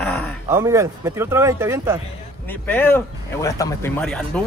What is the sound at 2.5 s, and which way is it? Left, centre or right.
Speech, centre.